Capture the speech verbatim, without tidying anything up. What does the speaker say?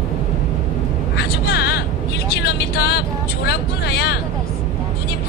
아주방 일 킬로미터 앞 조락분화야. 눈이.